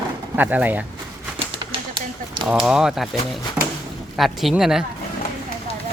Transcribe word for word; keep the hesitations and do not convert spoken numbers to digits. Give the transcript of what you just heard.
ตัดอะไรอ่ะ มันจะเป็นส อ๋อ ตัดไปนี่ ตัดทิ้งอะนะ เป็นสายๆ